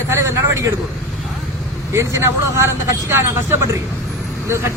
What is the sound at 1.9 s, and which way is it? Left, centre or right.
Speech, right.